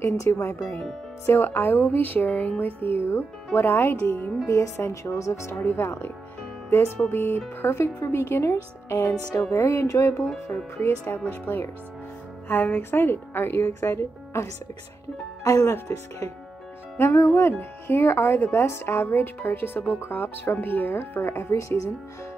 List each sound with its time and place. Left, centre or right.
0.0 s a woman's voice: left
1.2 s speech: left
4.5 s speech: left
5.6 s speech: left
7.7 s a woman's voice: left
10.8 s speech: left
15.4 s speech: left
17.0 s a woman's voice: left